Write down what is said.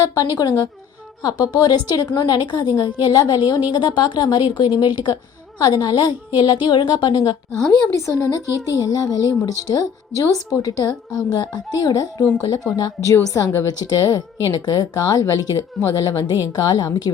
பண்ணி கொடுங்க. அப்பப்போ ரெஸ்ட் எடுக்கணும்னு நினைக்காதீங்க. எல்லா வேலையும் நீங்கள் தான் பார்க்குற மாதிரி இருக்கும் இனிமேல்ட்டுக்கு. அதனால எல்லாத்தையும் ஒழுங்கா பண்ணுங்க. ஆமி அப்படி சொன்னோன்னா கீர்த்தி எல்லா வேலையும் முடிச்சுட்டு ஜூஸ் போட்டுட்டு அவங்க அத்தையோட ரூம்குள்ள போனா. ஜூஸ் அங்க வச்சுட்டு எனக்கு கால் வலிக்குது, முதல்ல வந்து என் கால் அமுக்கி.